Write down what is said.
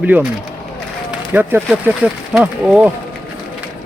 Biliyor musun? Yat yat yat yat yat. Ha, oh.